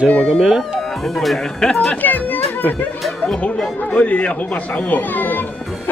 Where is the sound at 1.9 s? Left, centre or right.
Left.